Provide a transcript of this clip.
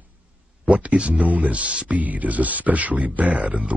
What is known as speed is especially bad in the